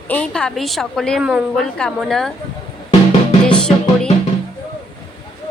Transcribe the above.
এইভাবেই সকলের মঙ্গল কামনা উদ্দেশ্য করে।